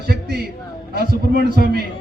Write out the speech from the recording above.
ಶಕ್ತಿ ಆ ಸುಬ್ರಹ್ಮಣ್ಯ ಸ್ವಾಮಿ.